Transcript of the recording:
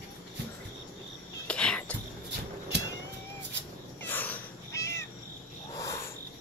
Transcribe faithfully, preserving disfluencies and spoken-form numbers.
Cat.